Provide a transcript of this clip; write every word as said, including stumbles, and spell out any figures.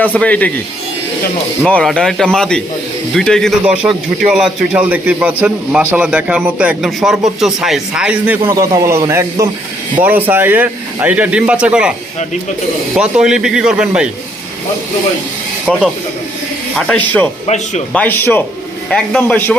আছে ভাই, এটা কি? এটা নর। নর আর একটা মাদি, দুইটাই কিন্তু দর্শক ঝুটিওয়ালা চুইঠাল দেখতেই পাচ্ছেন। মাশাআল্লাহ, দেখার মতো একদম সর্বোচ্চ সাইজ। সাইজ নিয়ে কোনো কথা বলা যাবে না, একদম বড় সাইজের। আর এটা ডিম বাচ্চা করা? হ্যাঁ, ডিম বাচ্চা করা। কত হইলে বিক্রি করবেন ভাই? মাত্র ভাই কত? আঠাইশশো? বাইশশো। বাইশশো, একদম বাইশশো।